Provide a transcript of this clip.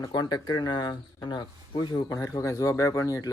Contact કરીને અને પૂછ્યું, પણ હરખો કાંઈ જવાબ આપ્યો નહીં એટલે.